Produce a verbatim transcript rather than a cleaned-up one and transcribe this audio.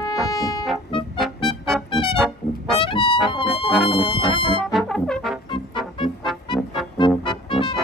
(no speech)